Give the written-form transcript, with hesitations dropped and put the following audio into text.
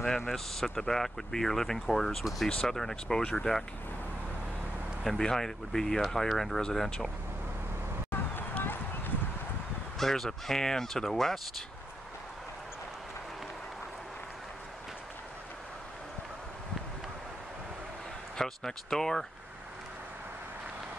And then this at the back would be your living quarters with the southern exposure deck, and behind it would be higher end residential. There's a pan to the west. House next door.